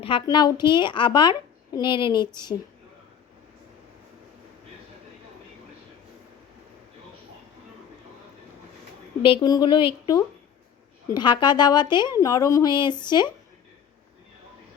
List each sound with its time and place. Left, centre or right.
0.0 s a woman's voice: centre
9.2 s a woman's voice: centre